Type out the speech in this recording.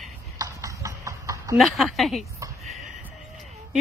Nice.